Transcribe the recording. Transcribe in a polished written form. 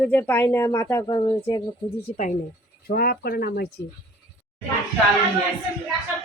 যে পাই না, মাথা গরম হয়েছে, একবার খুঁজেছি পাই না, সব করে নামাইছি। চাল নিয়ে আসি।